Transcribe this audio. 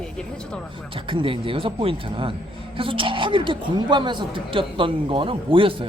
얘기를 해주더라고요. 자, 근데 이제 여섯 포인트는 그래서 쭉 이렇게 공부하면서 느꼈던 거는 뭐였어요?